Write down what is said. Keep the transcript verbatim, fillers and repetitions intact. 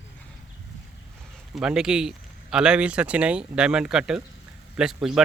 బండికి alloy wheels వచ్చినాయి, diamond cut plus push.